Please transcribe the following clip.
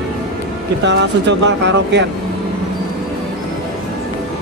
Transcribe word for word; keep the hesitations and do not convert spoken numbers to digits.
Kita langsung coba karaokean.